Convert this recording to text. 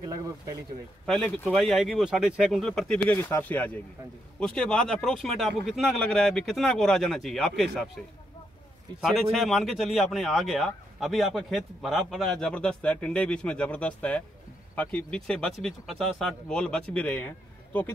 लगभग पहली चुगाई। पहले चुगाई आएगी वो 6.5 क्विंटल प्रति बीघे के हिसाब से आ जाएगी। हाँ जी। उसके बाद अप्रोक्सीमेट आपको कितना लग रहा है अभी कितना और आ जाना चाहिए आपके हिसाब से? 6.5 मान के चलिए आपने आ गया, अभी आपका खेत भरा पड़ा है, जबरदस्त है, टिंडे बीच में जबरदस्त है, बाकी पीछे बच भी 50-60 बॉल बच भी रहे हैं, तो।